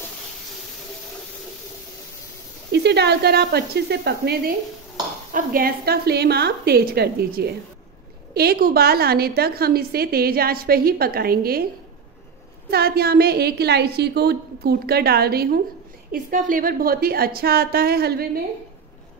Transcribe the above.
इसे डालकर आप अच्छे से पकने दें। अब गैस का फ्लेम आप तेज कर दीजिए। एक उबाल आने तक हम इसे तेज आंच पर ही पकाएंगे। साथ यहाँ मैं एक इलायची को कूट कर डाल रही हूँ। इसका फ्लेवर बहुत ही अच्छा आता है हलवे में।